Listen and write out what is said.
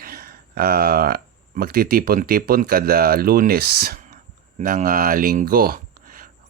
Magtitipon-tipon kada Lunes ng linggo.